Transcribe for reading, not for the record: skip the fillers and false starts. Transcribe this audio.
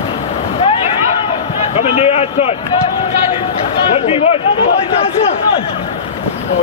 Come in there, Anton. 1v1.